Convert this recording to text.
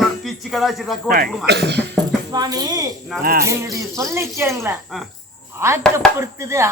பிச்சு கடாச்சி ரக்க விடுமா. சுவாமி, என்னுடைய சொல்லை கேளுங்களேன். ஆக்கப்படுத்துது.